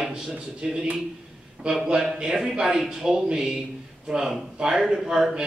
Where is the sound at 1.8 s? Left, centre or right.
Centre.